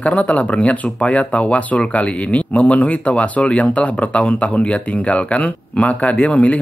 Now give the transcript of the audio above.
Karena telah berniat supaya tawasul kali ini memenuhi tawasul yang telah bertahun-tahun dia tinggalkan, maka dia memilih